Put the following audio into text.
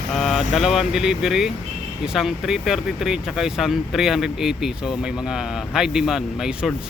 Dalawang delivery, isang 333 tsaka isang 380. So may mga high demand, may surge.